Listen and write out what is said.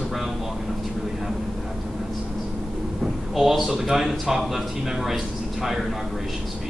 Around long enough to really have an impact in that sense. Oh, also, the guy in the top left, he memorized his entire inauguration speech.